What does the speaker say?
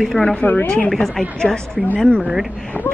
Thrown off our routine because I just remembered.